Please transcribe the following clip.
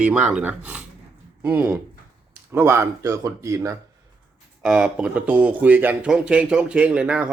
ดีมากเลยนะ เมื่อวานเจอคนจีนนะ เปิดประตูคุยกันโชงเชงโชงเชงเลยหน้า